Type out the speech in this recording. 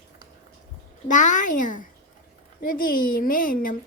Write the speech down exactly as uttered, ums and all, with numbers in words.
ได้อ่ะ ดูดิไม่เห็นน้ำ